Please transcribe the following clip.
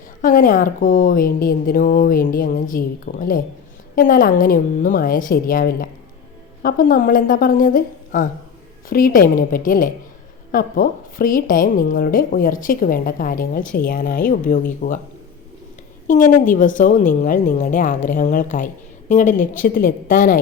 അങ്ങനെ ആർക്കോ വേണ്ടി എന്തിനോ വേണ്ടി അങ്ങ് ജീവിക്കും അല്ലേ? എന്നാൽ അങ്ങനെയൊന്നും ആയാൽ ശരിയാവില്ല. അപ്പം നമ്മളെന്താ പറഞ്ഞത്? ഫ്രീ ടൈമിനെ പറ്റി അല്ലേ? അപ്പോൾ ഫ്രീ ടൈം നിങ്ങളുടെ ഉയർച്ചയ്ക്ക് വേണ്ട കാര്യങ്ങൾ ചെയ്യാനായി ഉപയോഗിക്കുക. ഇങ്ങനെ ദിവസവും നിങ്ങൾ നിങ്ങളുടെ ആഗ്രഹങ്ങൾക്കായി, നിങ്ങളുടെ ലക്ഷ്യത്തിലെത്താനായി.